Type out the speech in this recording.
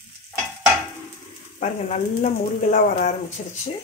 பாருங்கள், நல்லா முருகலாக வர ஆரம்பிச்சிருச்சு.